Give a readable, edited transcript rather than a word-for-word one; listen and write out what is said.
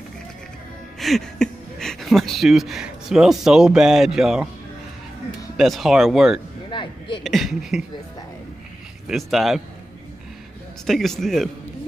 My shoes smell so bad, you all. That's hard work. You're not getting it this time. This time. Just take a sniff.